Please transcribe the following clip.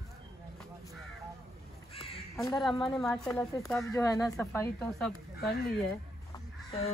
अंदर अम्मा ने माशाल्लाह से सब जो है ना सफाई तो सब कर ली है। तो।